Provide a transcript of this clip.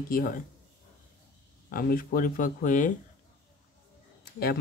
কি হয়? আমিষ পরিপাক হয়ে।